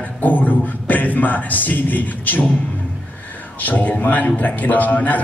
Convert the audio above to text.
Guru, Pedma, Siddhi, Chum. Soy el mantra que nos